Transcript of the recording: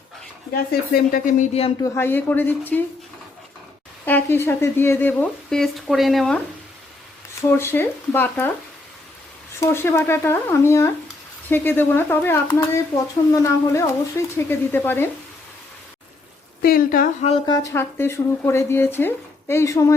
গ্যাসের ফ্লেমটাকে medium to হাইয়ে করে দিচ্ছি। একই সাথে দিয়ে দেব পেস্ট করে নেওয়া সর্ষে বাটা। সর্ষে বাটাটা আমি আর ছেঁকে দেবো না, তবে আপনাদের পছন্দ না হলে অবশ্যই ছেঁকে দিতে পারেন। তেলটা হালকা ছাড়তে শুরু করে দিয়েছে। এই সময়।